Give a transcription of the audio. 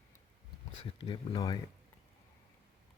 เสร็จเรียบร้อย